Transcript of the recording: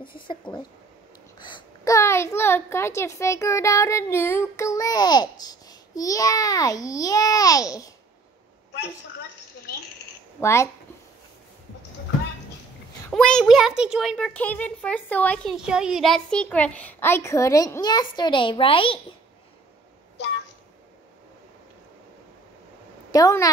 Is this a glitch? Guys, look, I just figured out a new glitch. Yeah, yay. What's the glitch, Vinny? What? What's the glitch? Wait, we have to join Brookhaven first so I can show you that secret I couldn't yesterday, right? Yeah. Don't